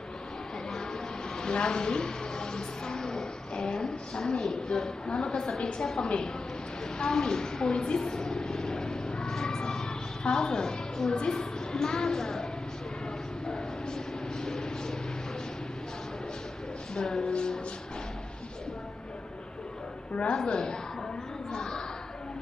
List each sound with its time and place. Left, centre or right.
1.4 s a woman's voice: left
8.0 s vehicle: centre
13.5 s a sound: centre
16.9 s speech: centre
17.3 s music: left
20.3 s a woman's voice: centre
21.5 s a sound: centre